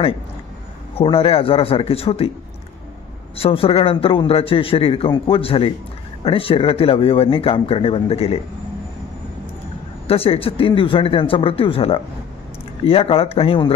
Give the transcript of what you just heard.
होणाऱ्या आजारासारखीच होती. संसर्गानंतर उंदराचे शरीर कमकुवत झाले आणि शरीरातील अवयवांनी काम करणे बंद केले. तसेच 3 दिवसांनी त्यांचा मृत्यू झाला. या काळात काही उंदर.